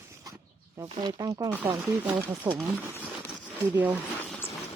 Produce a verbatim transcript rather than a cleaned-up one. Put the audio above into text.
เดี๋ยวไปตั้งกล้องตอนที่เราผสม ทีเดียว